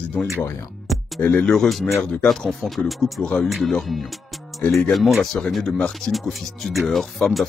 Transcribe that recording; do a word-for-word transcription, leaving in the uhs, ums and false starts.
Ivoirien. Elle est l'heureuse mère de quatre enfants que le couple aura eu de leur union. Elle est également la sœur aînée de Martine Kofi Studer, femme d'affaires.